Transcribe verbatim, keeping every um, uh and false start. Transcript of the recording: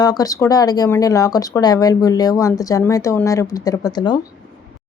Lockers కూడా అడిగామండి, lockers కూడా available లేవు. అంత జనం అయితే ఉన్నారు ఇప్పుడు తిరుపతిలో.